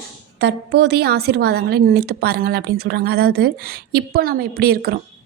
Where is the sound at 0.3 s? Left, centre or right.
Right.